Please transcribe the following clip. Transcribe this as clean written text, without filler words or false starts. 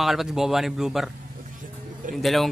Mga kalapatids, bumaba ni Blue Bar. Yung dalawang